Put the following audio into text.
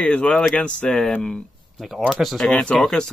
As well against like Orcust and stuff. Against Orcust.